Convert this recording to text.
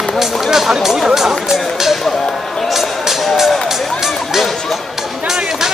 다리 보이잖아.